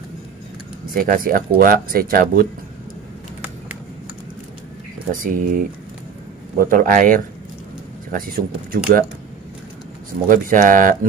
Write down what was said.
Saya kasih aqua, saya cabut. Saya kasih botol air, saya kasih sungkup juga. Semoga bisa.